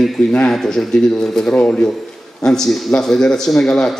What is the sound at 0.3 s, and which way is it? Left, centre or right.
A man's voice, centre.